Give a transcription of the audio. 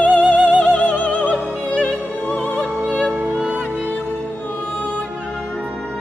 Меня не понимает.